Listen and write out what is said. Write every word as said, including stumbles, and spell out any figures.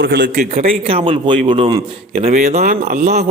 அவர்களுக்கு கிடைக்காமல் போய்விடும். எனவேதான் அல்லாஹ்.